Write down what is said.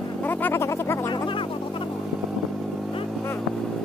Road पूरा भर जाता, रोड से ब्लॉक हो गया हम लोग। हाँ।